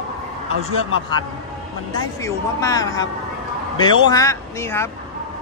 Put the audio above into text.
เอาเชือกมาพัน มันได้ feel มากๆนะครับ belt ฮะ นี่ครับ